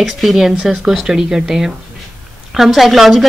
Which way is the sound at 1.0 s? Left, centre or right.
Centre.